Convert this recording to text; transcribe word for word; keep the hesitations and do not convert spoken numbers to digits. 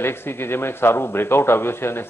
Alexei કે જેમાં એક સારું બ્રેકઆઉટ આવ્યો છે અને.